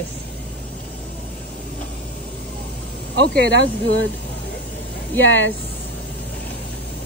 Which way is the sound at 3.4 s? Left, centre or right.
Left.